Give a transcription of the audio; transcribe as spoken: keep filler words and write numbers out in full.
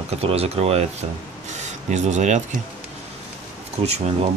Которая закрывает гнездо зарядки. Вкручиваем два.